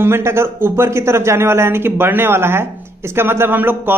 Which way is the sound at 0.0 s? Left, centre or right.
Right.